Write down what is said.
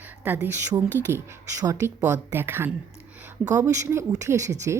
তাদের সঙ্গীকে সঠিক পথ দেখান। গবেষণায় উঠে এসেছে।